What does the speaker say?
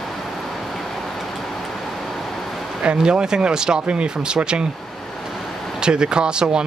And the only thing that was stopping me from switching to the Kossel one